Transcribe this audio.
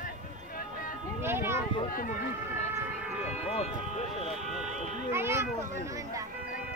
To ćemo više. A jako onda.